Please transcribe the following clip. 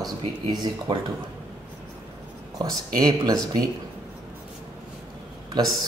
Cos B is equal to cos A plus B plus.